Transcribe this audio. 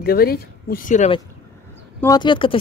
Говорить, муссировать. Ну, ответка-то.